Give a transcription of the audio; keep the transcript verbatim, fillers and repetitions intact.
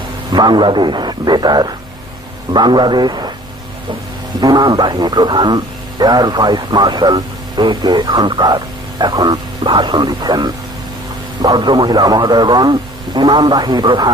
বাংলাদেশ বেতার। বাংলাদেশ বিমান বাহিনী প্রধান air vice marshal A K Khandakar এখন ভাষণ দিচ্ছেন। ভদ্রমহিলা মহোদয়গণ, বিমান বাহিনী প্রধান।